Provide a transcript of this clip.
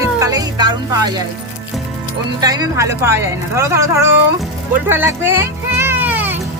শীতকালেই দারুণ পাওয়া যায়, অন্য টাইমে ভালো পাওয়া যায় না। ধরো ধরো ধরো, বল্টু লাগবে। হ্যাঁ।